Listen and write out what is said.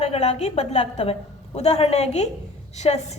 ಗಳಾಗಿ ಬದಲಾಗ್ತವೆ. ಉದಾಹರಣೆಯಾಗಿ.